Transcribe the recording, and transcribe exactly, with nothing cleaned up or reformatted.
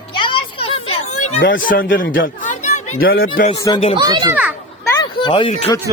Yavaş koşacağız. Ben sendenim, gel. Gel, hep ben sendenim, kaçın. Ben Hayır, kaçın.